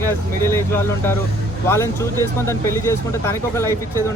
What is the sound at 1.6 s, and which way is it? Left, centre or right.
Speech, centre.